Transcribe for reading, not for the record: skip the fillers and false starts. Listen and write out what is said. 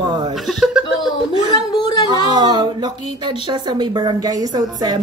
Much. Oo, murang-mura lang. Oo, located siya sa may barangay South.